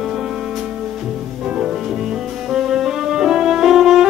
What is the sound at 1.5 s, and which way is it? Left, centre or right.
Music, centre.